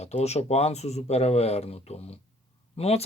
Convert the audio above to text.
То, що по ансузу перевернутому. Ну, це.